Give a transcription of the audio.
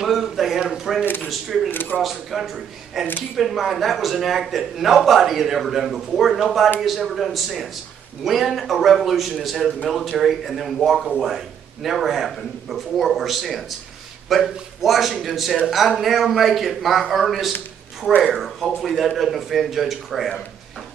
Moved, they had them printed and distributed across the country. And keep in mind, that was an act that nobody had ever done before and nobody has ever done since. Win a revolution as head of the military and then walk away. Never happened before or since. But Washington said, I now make it my earnest prayer. Hopefully that doesn't offend Judge Crabb.